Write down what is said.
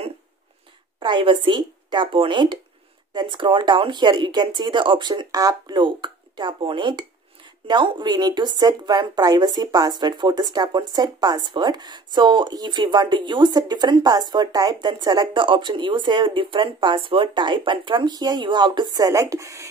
Privacy, tap on it. Then scroll down. Here you can see the option AppLock. Tap on it. Now we need to set one privacy password. For this, tap on set password. So if you want to use a different password type, then select the option use a different password type, and from here you have to select